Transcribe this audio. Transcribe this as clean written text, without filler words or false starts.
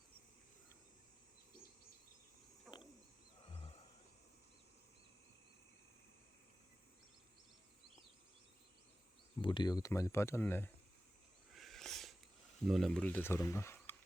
물이 여기도 많이 빠졌네. 논에 물을 대서 그런가?